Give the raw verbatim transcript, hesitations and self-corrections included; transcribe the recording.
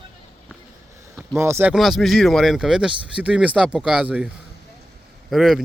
Ну, а це як у нас між Маринка, видиш, всі твої міста показую. Рибні.